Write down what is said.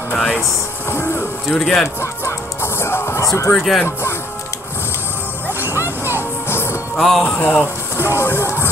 Nice. Do it again. Super again. Oh.